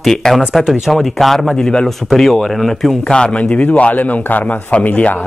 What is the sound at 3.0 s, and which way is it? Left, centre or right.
A man's voice, centre.